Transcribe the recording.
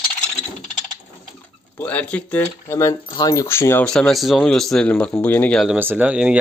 Bu erkek de hemen hangi kuşun yavrusu, hemen size onu gösterelim. Bakın bu yeni geldi mesela. Yeni.